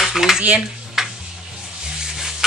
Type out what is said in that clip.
Muy bien.